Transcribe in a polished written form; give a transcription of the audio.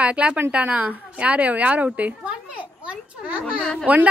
Clap பண்ணிட்டானா? யார் out? One.